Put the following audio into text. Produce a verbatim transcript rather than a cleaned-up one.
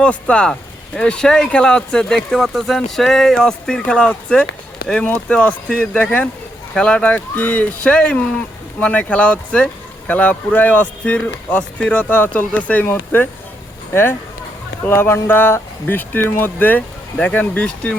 অবস্থা, এ সেই খেলা হচ্ছে, দেখতে পাচ্ছেন সেই অস্থির খেলা হচ্ছে এই মুহূর্তে, অস্থির। দেখেন খেলাটা কি সেই উম মানে খেলা হচ্ছে, খেলা পুরাই অস্থির, অস্থিরতা চলতেছে এই মুহূর্তে। হ্যাঁ, পোলাবান্ডা বৃষ্টির মধ্যে দেখেন বৃষ্টির।